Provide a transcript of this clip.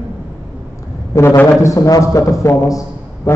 Ele vai adicionar as plataformas.